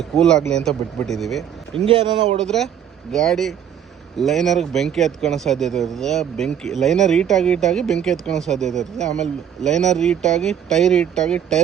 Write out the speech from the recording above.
Cool ಆಗಲಿ ಅಂತ ಬಿಟ್ಬಿಟ್ಟಿದ್ದೀವಿ. ಹಿಂಗೆ ಏನಾರ ಹೊಡೆದ್ರೆ ಗಾಡಿ ಲೈನರ್ಗೆ ಬೆಂಕಿ ಹತ್ಕೊಳ್ಳೋ ಸಾಧ್ಯತೆ ಇರ್ತದೆ. ಬೆಂಕಿ ಲೈನರ್ ಹೀಟಾಗಿ ಹೀಟಾಗಿ ಬೆಂಕಿ ಹತ್ಕೊಳ್ಳೋ ಸಾಧ್ಯತೆ ಇರ್ತದೆ. ಆಮೇಲೆ ಲೈನರ್ ಹೀಟಾಗಿ ಟೈರ್ ಹೀಟಾಗಿ ಟೈರ್.